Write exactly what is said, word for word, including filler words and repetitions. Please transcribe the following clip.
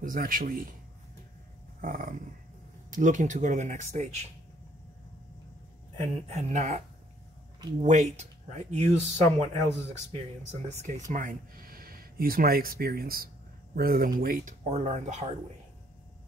Who's actually um, looking to go to the next stage and, and not wait, right? Use someone else's experience, in this case mine. Use my experience rather than wait or learn the hard way.